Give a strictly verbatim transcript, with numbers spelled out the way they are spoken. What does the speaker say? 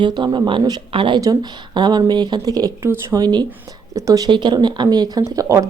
যেহেতু আমরা মানুষ আড়াইজন আর আমার মেয়ে এখান থেকে একটু ছোঁয়নি, তো সেই কারণে আমি এখান থেকে অর্ধেক।